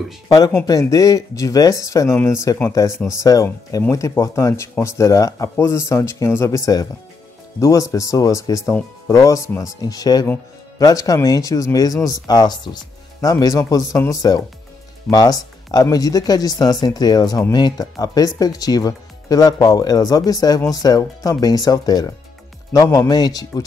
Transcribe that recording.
Para compreender diversos fenômenos que acontecem no céu, é muito importante considerar a posição de quem os observa. Duas pessoas que estão próximas enxergam praticamente os mesmos astros, na mesma posição no céu. Mas, à medida que a distância entre elas aumenta, a perspectiva pela qual elas observam o céu também se altera. Normalmente,